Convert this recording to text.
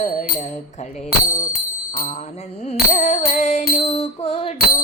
ಕಳೆದು ಆನಂದವನು ಕೊಡು.